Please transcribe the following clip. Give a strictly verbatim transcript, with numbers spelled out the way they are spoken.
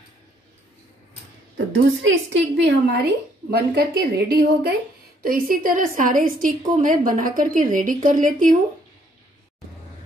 तो दूसरी स्टिक भी हमारी बन करके रेडी हो गई। तो इसी तरह सारे स्टिक को मैं बना करके रेडी कर लेती हूँ।